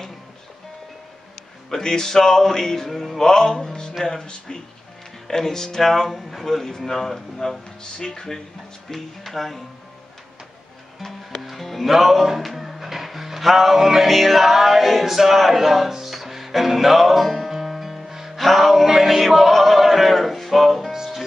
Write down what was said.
But these soul-eaten walls never speak, and his town will leave none of its secrets behind. But know how many lives are lost, and know how many waterfalls.